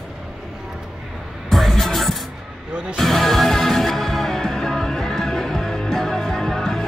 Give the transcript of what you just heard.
Wajen shi.